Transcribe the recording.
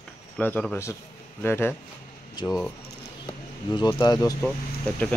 Clutch और pressure plate है जो यूज़ होता है दोस्तों ट्रैक्टर के।